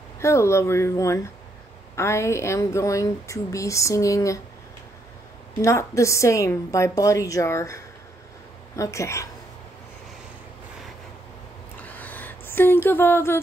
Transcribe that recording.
Hello everyone. I am going to be singing Not the Same by Bodyjar. Okay. Think of all the